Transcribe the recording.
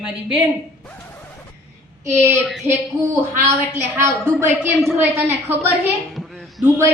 મારી બેન. એ ફેકું હાવ એટલે હાવ. દુબઈ કેમ જવાય તને ખબર હે? દુબઈ.